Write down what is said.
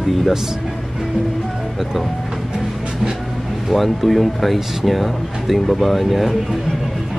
Adidas. Ito. 1,2 yung price niya. Ito yung baba niya.